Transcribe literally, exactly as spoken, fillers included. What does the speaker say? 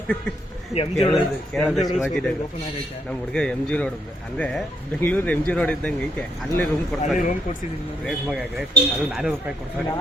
M G ಕೇರಳದ ಕೇರಳದ Shivajinagar. Open ಆಗೈತೆ. ನಮ್ಮ ಹುಡುಗ M G road ಅಂದರೆ ಬೆಂಗಳೂರು M G road ಇದ್ದಂಗೆ ಐತೆ. ಅಲ್ಲೇ ರೂಮ್ ಕೊಡ್ತಾರೆ. ಅಲ್ಲಿ ರೂಮ್ ಕೊಡ್ಸಿದ್ದೀನಿ. ಗ್ರೇಟ್ ಮಗ, ಗ್ರೇಟ್. ಅದು ನಾನೂರು ರೂಪಾಯಿ ಕೊಡ್ತಾರೆ.